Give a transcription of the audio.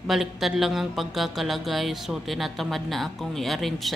Baliktad lang ang pagkakalagay, so tinatamad na akong i-arrange.